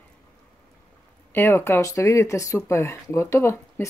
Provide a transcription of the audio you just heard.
Evo, kao što vidite, supa je gotova.